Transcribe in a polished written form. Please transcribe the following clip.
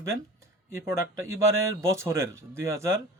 এই প্রোডাক্টটা এবারের বছরের 2000।